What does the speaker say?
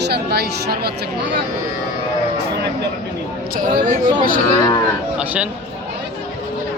আর 22 সার বাচ্চা কিন্তু। আচ্ছা, ওই পাশে যাই। আসেন।